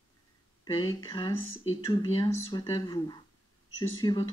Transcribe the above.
Paix, grâce et tout bien soient à vous. Je suis votre